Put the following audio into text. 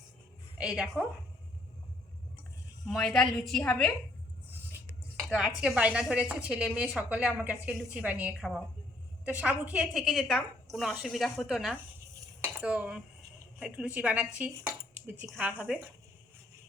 এই দেখো ময়দার লুচি হবে। তো আজকে বায়না ধরেছে ছেলে মেয়ে সকলে, আমাকে আজকে লুচি বানিয়ে খাওয়াও। তো সাবু খেয়ে থেকে যেতাম, কোনো অসুবিধা হতো না। তো একটু লুচি বানাচ্ছি, লুচি খাওয়া হবে।